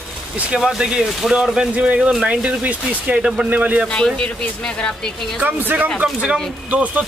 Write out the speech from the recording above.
इसके बाद देखिए थोड़े और फैंसी में देखें तो 90 रुपीज़ पीस की आइटम पड़ने वाली है आपको। 90 रुपीज़ में अगर आप देखेंगे कम से कम दोस्तों।